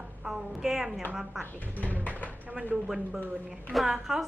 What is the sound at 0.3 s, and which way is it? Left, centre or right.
A woman's voice, centre.